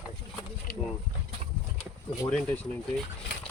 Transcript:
Orientation ఏంటి?